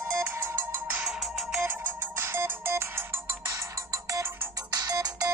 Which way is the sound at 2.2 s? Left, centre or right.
Right.